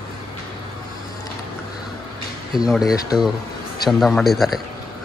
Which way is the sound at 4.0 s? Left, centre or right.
Centre.